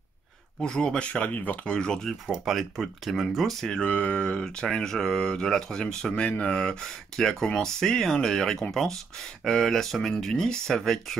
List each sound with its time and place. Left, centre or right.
0.6 s speech: centre; by 1.7 s left
1.7 s speech: centre
2.2 s speech: centre
3.8 s speech: left; by 11.1 s centre